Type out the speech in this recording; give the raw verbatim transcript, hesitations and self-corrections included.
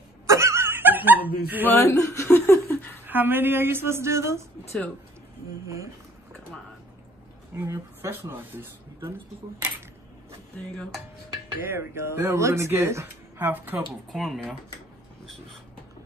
One. How many are you supposed to do those? Two. Mm-hmm. Come on. You're a professional at this. You've done this before? There you go. There we go. Then we're gonna get Looks good. Half cup of cornmeal. This is.